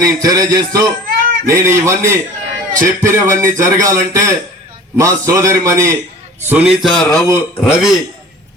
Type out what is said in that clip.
తెలియజేస్తూ, నేను ఇవన్నీ చెప్పినవన్నీ జరగాలంటే మా సోదరిమణి సునీత రవి.